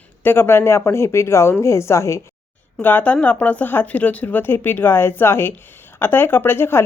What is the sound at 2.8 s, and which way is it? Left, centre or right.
Speech, left.